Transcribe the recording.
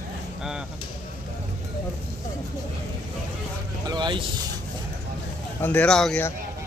हाँ। Hello guys, अंधेरा हो गया।